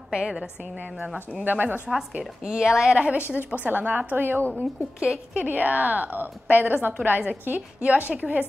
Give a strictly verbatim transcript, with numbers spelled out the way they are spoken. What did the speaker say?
Pedra, assim, né? Na, ainda mais na churrasqueira. E ela era revestida de porcelanato e eu encuquei que queria pedras naturais aqui. E eu achei que o